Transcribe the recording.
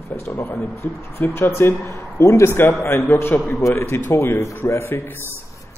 Vielleicht auch noch an dem Flipchart sehen. Und es gab einen Workshop über Editorial Graphics.